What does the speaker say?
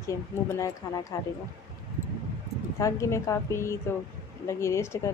मुँह बनाए खाना खा रही हूँ। थक गई मैं काफ़ी, तो लगी रेस्ट कर।